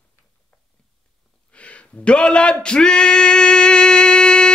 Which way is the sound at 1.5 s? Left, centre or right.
Left.